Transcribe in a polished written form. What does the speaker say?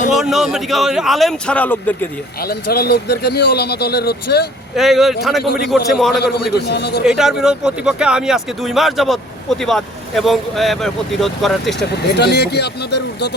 অন্য মেডিকেল আলেম ছাড়া লোকদেরকে দিয়ে, আলেম ছাড়া লোকদেরকে নিয়ে ওলামা দলের হচ্ছে এই থানা কমিটি করছে, মহানগর কমিটি করছে। এটার বিরোধ প্রতিপক্ষে আমি আজকে 2 মাস যাবৎ প্রতিবাদ এবং প্রতিরোধ করার চেষ্টা করছি। এটা নিয়ে কি আপনাদের ঊর্ধ্বতন